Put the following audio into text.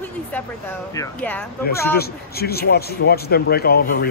Completely separate though. Yeah. Yeah. But she just watches them break all of her